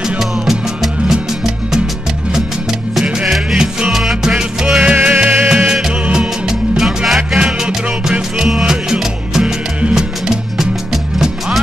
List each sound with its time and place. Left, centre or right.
1.0 s music: centre
3.0 s music: centre
6.8 s music: centre